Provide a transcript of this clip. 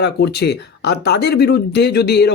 করছে। আর তাদের বিরুদ্ধে যদি এরকম।